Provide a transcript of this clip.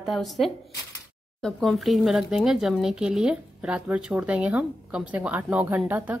है उससे। सबको हम फ्रिज में रख देंगे जमने के लिए, रात भर छोड़ देंगे हम कम से कम 8-9 घंटा तक।